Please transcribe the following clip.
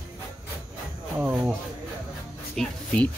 8 feet.